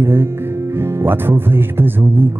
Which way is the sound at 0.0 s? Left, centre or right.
Right.